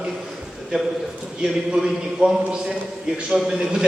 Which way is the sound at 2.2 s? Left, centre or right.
Right.